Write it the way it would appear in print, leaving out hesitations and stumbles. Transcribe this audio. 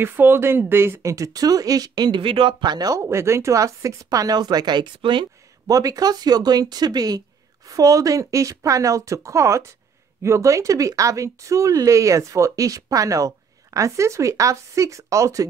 Folding this into two each individual panel. We're going to have 6 panels like I explained, but because you're going to be folding each panel to cut, you're going to be having 2 layers for each panel. And since we have 6 altogether,